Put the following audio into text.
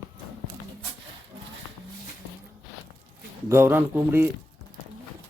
गावरान कोंबडी.